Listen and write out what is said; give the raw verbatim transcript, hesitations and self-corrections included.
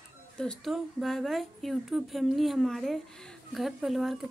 दोस्तों bye bye. YouTube family हमारे घर परिवार के।